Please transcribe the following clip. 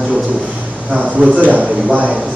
救助。那除了这两个以外，就是。